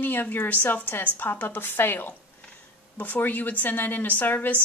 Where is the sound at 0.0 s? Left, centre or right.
Left.